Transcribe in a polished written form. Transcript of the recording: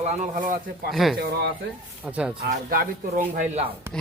ওলানো ভালো আছে, পাশে চওড়া আছে। আচ্ছা আচ্ছা। আর গাভীর তো রং ভাই লাল।